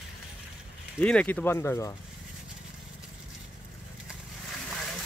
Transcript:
इने कित बांधेगा?